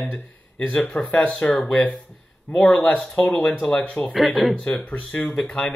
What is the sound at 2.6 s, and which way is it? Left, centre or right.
Speech, left.